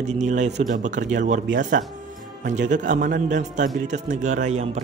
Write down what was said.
Dinilai sudah bekerja luar biasa menjaga keamanan dan stabilitas negara yang.